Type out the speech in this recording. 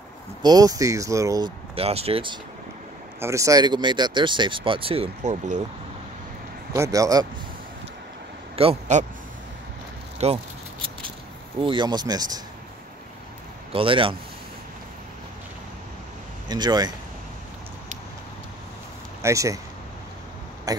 Both these little bastards have decided to go make that their safe spot too. And poor Blue. Go ahead, Belle. Up. Go. Up. Go. Ooh, you almost missed. Go lay down. Enjoy. Aisha.